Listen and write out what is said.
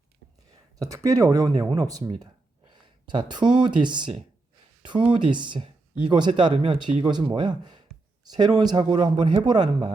자, 특별히 어려운 내용은 없습니다. 자, to this, to this. 이것에 따르면, 즉 이것은 뭐야? 새로운 사고를 한번 해보라는 말.